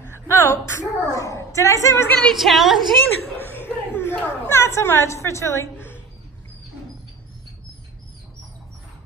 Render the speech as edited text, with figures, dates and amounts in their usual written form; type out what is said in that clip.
Oh, did I say it was going to be challenging? Not so much for Chili.